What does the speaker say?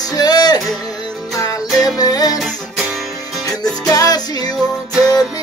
My limits, and the sky she won't turn me.